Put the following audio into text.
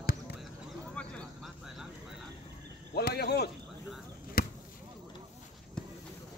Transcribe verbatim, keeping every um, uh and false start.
Hola, viejos.